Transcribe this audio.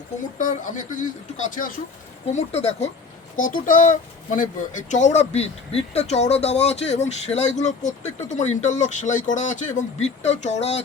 কোমরটার আমি একটা জিনিস একটু কাছে আসো, কোমরটা দেখো কতটা মানে চওড়া বিটটা চওড়া দেওয়া আছে এবং সেলাইগুলো প্রত্যেকটা তোমার ইন্টারলক সেলাই করা আছে এবং বিটটাও চওড়া আছে।